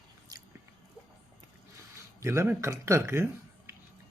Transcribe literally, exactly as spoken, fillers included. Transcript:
எல்லாமே கரெக்டாக இருக்குது.